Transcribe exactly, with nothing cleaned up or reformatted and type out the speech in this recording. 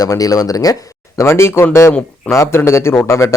வண்டியில் வந்துருங்க. இந்த வண்டியை கொண்டு முப் நாற்பத்தி ரெண்டு கத்தி ரோட்டாவேட்டர்.